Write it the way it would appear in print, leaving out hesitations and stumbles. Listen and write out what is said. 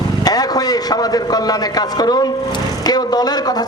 এক হয়ে সমাজের কল্যাণে কাজ করুন। কেউ দলের কথা।